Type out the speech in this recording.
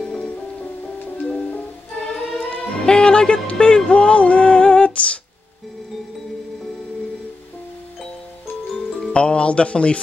And I get the big wallet! Oh, I'll definitely